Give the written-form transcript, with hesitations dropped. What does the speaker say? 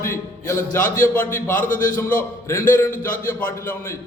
ఇలా జాతీయ పార్టీ భారతదేశంలో రెండే రెండు జాతీయ పార్టీలు ఉన్నాయి.